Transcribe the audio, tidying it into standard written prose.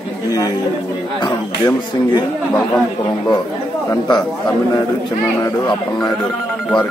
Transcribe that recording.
ఈ భీమసింగి బలరాంపురంలో వెంట తమ్మినాయుడు, చిన్ననాయుడు, అప్పలనాయుడు వారి.